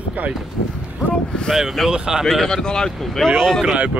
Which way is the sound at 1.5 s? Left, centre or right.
Centre.